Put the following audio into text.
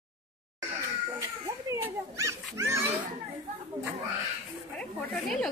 अरे फोटो ले लो।